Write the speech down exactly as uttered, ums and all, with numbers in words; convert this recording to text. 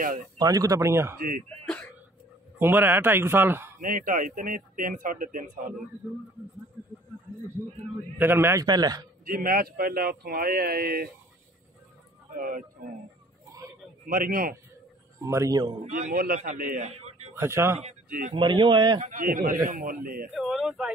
पंज को तपड़ियाँ जी। उम्र है ढाई को साल? नहीं, ढाई तो नहीं, तीन साढ़े तीन साल। लेकिन मैच पहले? जी, मैच पहले। उत्थों आए आए इत्थों मरियों। मरियों जी, मुल असां ले आ। अच्छा जी, मरियों आया जी, मरियों मुल ले आ।